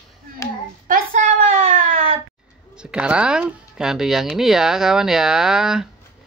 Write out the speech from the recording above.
Pesawat. Sekarang ganti yang ini ya kawan ya.